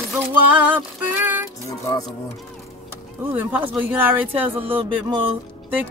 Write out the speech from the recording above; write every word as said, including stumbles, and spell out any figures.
The Whopper. Impossible. Ooh, Impossible. You can already tell it's a little bit more thick.